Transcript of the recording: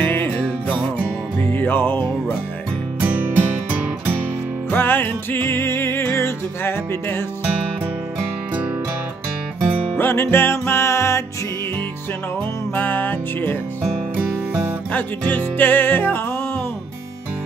It's gonna be all right. Crying tears of happiness running down my cheeks and on my chest. I should just stay home.